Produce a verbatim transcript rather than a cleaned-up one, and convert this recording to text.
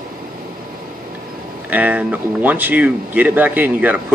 And once you get it back in, you gotta put